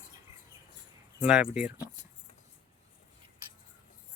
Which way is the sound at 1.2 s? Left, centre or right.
Centre.